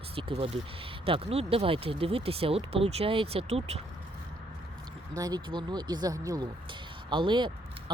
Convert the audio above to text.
Стільки води. Так, ну давайте дивитися. От, виходить, тут навіть воно і загніло. Але.